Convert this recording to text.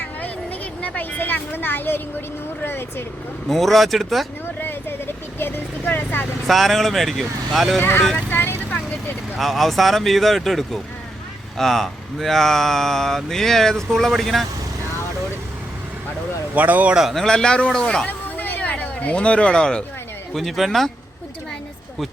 ഞങ്ങൾ ഇന്ന് കിട്ടുന്ന പൈസ ഞങ്ങൾ നാലുപേരും കൂടി 100 രൂപ വെച്ചെടുക്കും. 100 രൂപ വെച്ചെടുത്ത് 100 രൂപ വെച്ചെടുത്തിട്ട് പിറ്റേ ദിവസത്തേക്കുള്ള സാധനം സാധനങ്ങൾ മേടിക്കും നാലുപേരും കൂടി. അവസാനം ഇത് പങ്കിട്ടെടുക്കും. അവസാനം വീതം ഇട്ട് എടുക്കും. നീ ഏത് സ്കൂളിലാണ് പഠിക്കണേ? വടവോട്. നിങ്ങളെല്ലാവരും വടവോടാ? മൂന്നുപേരും വടവോട്. കുഞ്ഞിപ്പെണ്ണ്?